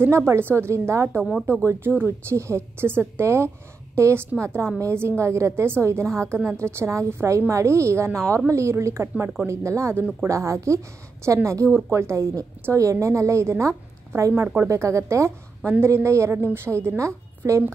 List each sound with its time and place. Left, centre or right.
0.0 s a woman's voice: right
14.7 s a woman's voice: right